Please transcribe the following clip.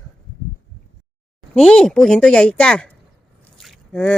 นี่ปูเห็นตัวใหญ่อีกจ้า